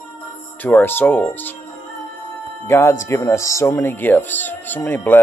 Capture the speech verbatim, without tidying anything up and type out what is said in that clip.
to our souls. God's given us so many gifts, so many blessings.